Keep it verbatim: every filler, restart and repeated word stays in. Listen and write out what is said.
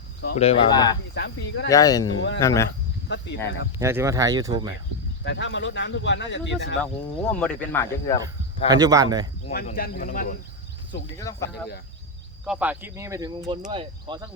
ผู้ใดว่า ปีสามปีก็ได้ ยายนั่นไหม ถ้าติดนะครับ ยายที่มาถ่าย YouTube ไหม แต่ถ้ามารดน้ำทุกวันน่าจะติดนะครับ สิมาหูบ่ได้เป็นหมาจักเทื่อ กันอยู่บ้านเลย วันจันทร์ถึงวันศุกร์นี้ก็ต้องฝาก จักเทื่อ ก็ฝากคลิปนี้ไปถึงลุงพลด้วย ขอสัก